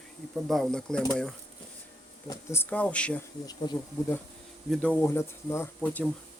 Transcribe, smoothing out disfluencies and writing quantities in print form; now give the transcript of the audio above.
І подавно клемою. Потискав ще, я ж кажу, буде відеоогляд на потім.